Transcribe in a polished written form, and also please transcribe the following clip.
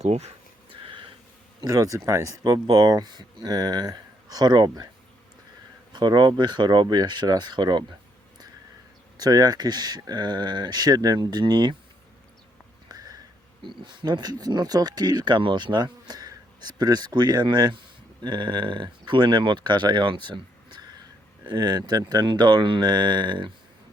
Drodzy Państwo, bo choroby. Choroby, choroby, jeszcze raz choroby. Co jakieś 7 dni, no co kilka można, spryskujemy płynem odkażającym. Ten dolny.